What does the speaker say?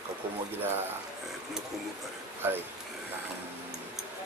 Ka komo gida. Na komo Fare. Fare. Na'am.